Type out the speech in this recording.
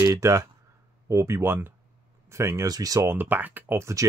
Vader Obi-Wan thing, as we saw on the back of the